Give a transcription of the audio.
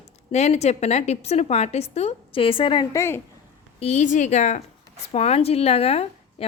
నేను చెప్పిన టిప్స్ను పాటిస్తూ చేశారంటే ఈజీగా స్పాంజిల్లాగా.